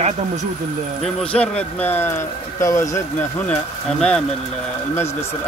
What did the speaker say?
عدم وجود بمجرد ما تواجدنا هنا أمام المجلس.